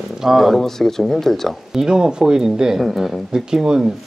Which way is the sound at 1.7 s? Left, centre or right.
Centre.